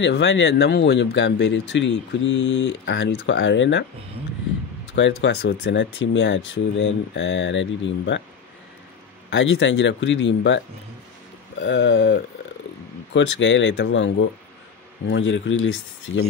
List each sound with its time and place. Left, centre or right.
0.0 s speech: left
4.9 s speech: left
9.3 s speech: left
11.6 s speech: left